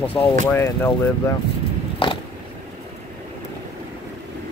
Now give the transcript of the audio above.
Almost all the way, and they'll live though.